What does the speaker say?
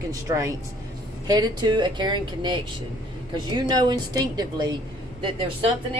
Constraints, headed to a caring connection. Because you know instinctively that there's something.